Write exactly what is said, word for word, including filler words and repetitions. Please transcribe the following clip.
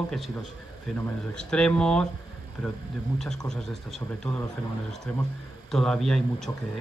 Que si los fenómenos extremos, pero de muchas cosas de estas, sobre todo los fenómenos extremos, todavía hay mucho que,